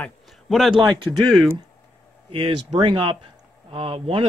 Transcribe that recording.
What I'd like to do is bring up one